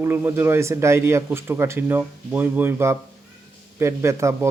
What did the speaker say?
মধ্যে রয়েছে ডায়রিয়া, কোষ্ঠকাঠিন্য, বমি বমি ভাব, পেট ব্যথা।